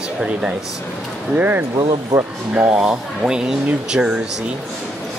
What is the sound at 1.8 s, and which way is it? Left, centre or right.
Speech, right.